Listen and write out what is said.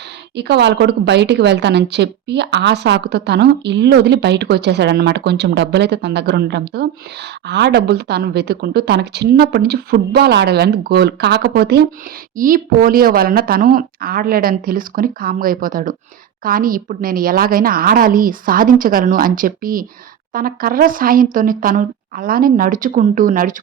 ఇక వాళ్ళ కొడుకు బయటికి వెళ్తానని చెప్పి ఆ సాకుతో తను ఇల్లు వదిలి బయటకు వచ్చేసాడనమాట. కొంచెం డబ్బులైతే తన దగ్గర ఉండడంతో ఆ డబ్బులతో తను వెతుక్కుంటూ తనకి చిన్నప్పటి నుంచి ఫుట్బాల్ ఆడాలని గోల్. కాకపోతే ఈ పోలియో వలన తను ఆడలేడని తెలుసుకొని కామ్గా అయిపోతాడు. కానీ ఇప్పుడు నేను ఎలాగైనా ఆడాలి, సాధించగలను అని చెప్పి తన కర్ర సాయంతోనే తను అలానే నడుచుకుంటూ.